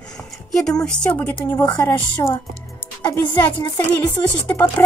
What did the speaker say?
Я думаю, все будет у него хорошо. Обязательно, Савелий, слышишь, ты поправишься.